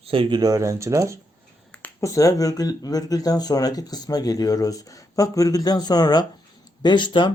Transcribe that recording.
Sevgili öğrenciler. Bu sefer virgülden sonraki kısma geliyoruz. Bak, virgülden sonra 5 tam.